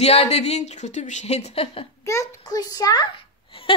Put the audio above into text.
Diğer dediğin kötü bir şeydi. Gökkuşağı.